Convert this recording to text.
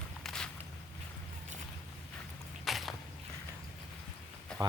คว